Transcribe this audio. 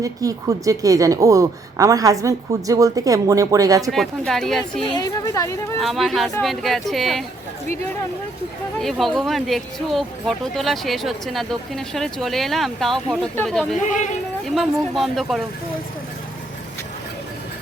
কি খুঁজছে কে জানে। ও আমার হাজবেন্ড খুঁজছে বলতে কে মনে পড়ে গেছে। এখন দাঁড়িয়ে আছি, আমার হাজবেন্ড গেছে। এ ভগবান, দেখছো ফটো তোলা শেষ হচ্ছে না। দক্ষিণেশ্বরে চলে এলাম, তাও ফটো তুলে যাবে। এমা মুখ বন্ধ করো।